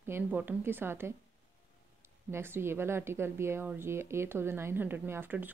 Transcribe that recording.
Plain bottom के साथ है। नेक्स्ट ये वाला आर्टिकल भी है और ये 8900 में आफ्टर।